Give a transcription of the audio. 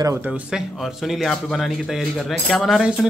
होता है उससे। और सुनील यहाँ पे बनाने की तैयारी कर रहे हैं। क्या बना रहे हैं सुनील?